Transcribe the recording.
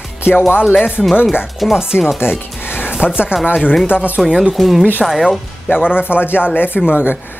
Que é o Alef Manga. Como assim, Noteg? Tá de sacanagem, o Grêmio tava sonhando com o Michael e agora vai falar de Alef Manga.